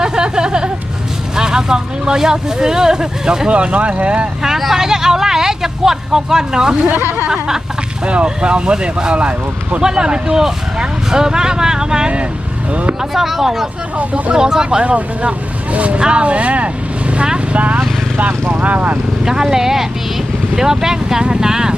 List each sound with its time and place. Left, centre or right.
0.0 s vehicle: centre
1.4 s speech: centre
3.5 s speech: right
4.4 s speech: centre
7.3 s a sound: centre
8.0 s speech: right
12.7 s speech: right
13.0 s speech: centre
14.0 s speech: right
14.3 s speech: centre
14.8 s speech: right
18.2 s speech: right
19.2 s speech: centre